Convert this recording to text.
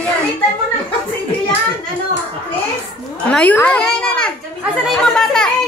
Gamitan mo ng kutsilyo yan. Ano, Chris? Ayun na. Ay, na. Asan na yung mga bata?